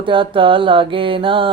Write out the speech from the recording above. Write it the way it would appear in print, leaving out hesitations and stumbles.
आता लागेना.